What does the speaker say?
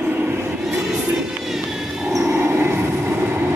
(no speech)